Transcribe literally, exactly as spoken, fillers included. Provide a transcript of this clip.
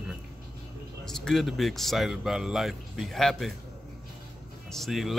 It's good to be excited about life, be happy. I see you later.